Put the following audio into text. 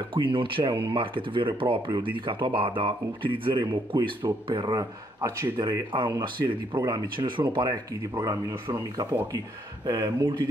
Qui non c'è un market vero e proprio dedicato a Bada, utilizzeremo questo per accedere a una serie di programmi. Ce ne sono parecchi di programmi, non sono mica pochi, molti.